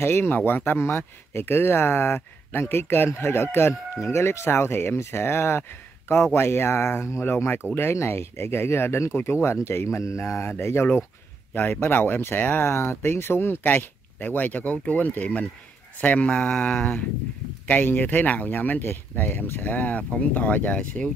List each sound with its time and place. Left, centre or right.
0.0 s speech: left
11.5 s speech: left